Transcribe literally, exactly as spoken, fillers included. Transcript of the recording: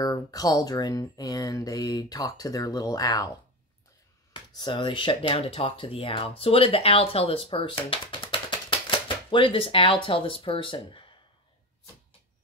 Cauldron and they talk to their little owl. So they shut down to talk to the owl. So what did the owl tell this person? What did this owl tell this person?